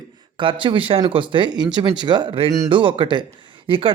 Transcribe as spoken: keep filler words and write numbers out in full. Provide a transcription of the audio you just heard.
ఖర్చు విషయానికి వస్తే ఇంచుమించుగా రెండు ఒక్కటే. ఇక్కడ.